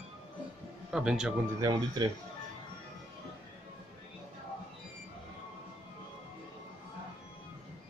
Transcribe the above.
Va bene, ci accontentiamo di 3.